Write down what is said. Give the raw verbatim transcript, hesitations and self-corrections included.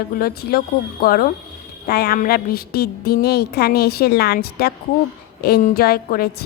গুলো ছিল খুব গরম, তাই আমরা বৃষ্টির দিনে এখানে এসে লাঞ্চটা খুব এনজয় করেছি।